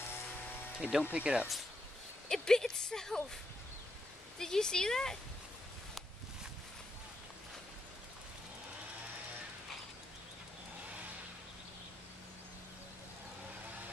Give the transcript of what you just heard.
Okay, don't pick it up. It bit itself. Did you see that?